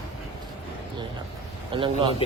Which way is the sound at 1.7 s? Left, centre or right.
Centre.